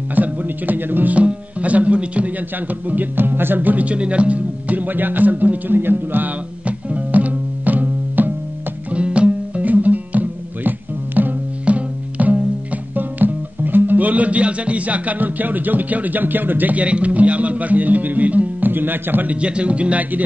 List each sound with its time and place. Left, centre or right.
0.1 s speech: right
1.1 s speech: right
2.9 s speech: right
6.6 s music: right
8.9 s music: right
12.9 s music: right
18.7 s speech: right
19.4 s speech: right